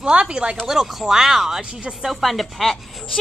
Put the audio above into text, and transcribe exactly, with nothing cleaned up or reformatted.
Fluffy like a little cloud. She's just so fun to pet. She